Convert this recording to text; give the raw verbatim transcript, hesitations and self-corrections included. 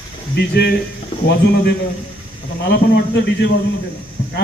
DJ वाजू न देणं. आता मला पण वाटतं डीजे वाजू न देणं, पण काय.